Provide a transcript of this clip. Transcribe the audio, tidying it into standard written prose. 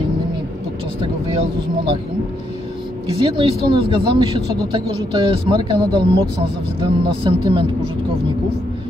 Innymi podczas tego wyjazdu z Monachium. I z jednej strony zgadzamy się co do tego, że to jest marka nadal mocna ze względu na sentyment użytkowników.